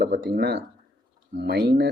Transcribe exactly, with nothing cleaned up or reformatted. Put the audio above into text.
பார்த்தீங்கன்னா மைனஸ்.